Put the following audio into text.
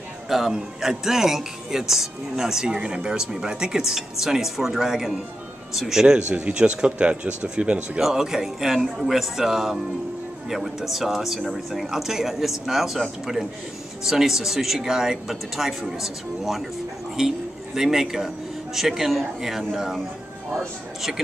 I think it's, now see, you're going to embarrass me, but I think it's Sonny's Four Dragon Sushi. It is. He just cooked that just a few minutes ago. Oh, okay. And with, yeah, with the sauce and everything. I'll tell you, this, and I also have to put in, Sonny's the sushi guy, but the Thai food is just wonderful. They make a chicken and chicken.